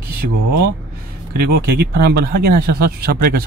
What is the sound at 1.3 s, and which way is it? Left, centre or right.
Speech, right.